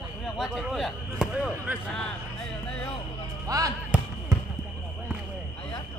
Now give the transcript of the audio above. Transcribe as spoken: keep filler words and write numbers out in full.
Van.